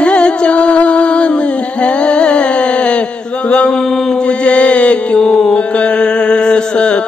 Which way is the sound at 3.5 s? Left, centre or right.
Left.